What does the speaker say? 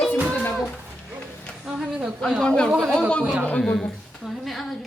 묻으라고. 아, 할머니 갈 거야. 아이고, 할머니 갈 거야. 아이고, 아이고, 아이고, 아이고. 할머니 안아줘.